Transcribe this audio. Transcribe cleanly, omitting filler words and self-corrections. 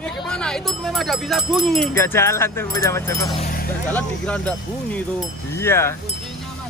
Gimana? Itu memang tidak bisa bunyi. Nggak jalan tuh punya Mas Joko. Nggak jalan dikira nggak bunyi itu. Iya.